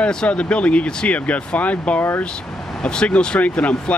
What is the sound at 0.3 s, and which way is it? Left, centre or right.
Speech, left.